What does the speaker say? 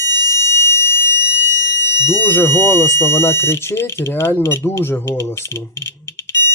Дуже голосно вона кричить, реально дуже голосно.